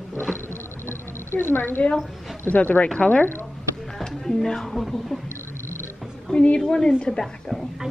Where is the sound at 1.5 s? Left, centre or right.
Left.